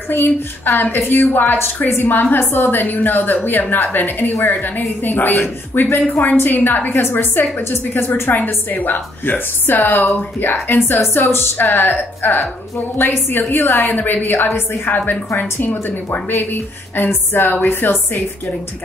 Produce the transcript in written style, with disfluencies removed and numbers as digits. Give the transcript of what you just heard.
Clean. If you watched Crazy Mom Hustle, then you know that we have not been anywhere or done anything. We've been quarantined, not because we're sick, but just because we're trying to stay well. Yes. So, yeah. And so Lacey and Eli and the baby obviously have been quarantined with a newborn baby. And so we feel safe getting together.